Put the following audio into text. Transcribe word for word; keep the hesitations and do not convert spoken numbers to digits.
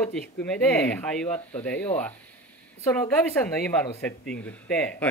値低めで、うんハイワットで、要はそのガビさんの今のセッティングって、は